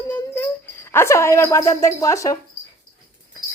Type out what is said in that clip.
আচ্ছা, এবার বাজার দেখবো, আসো।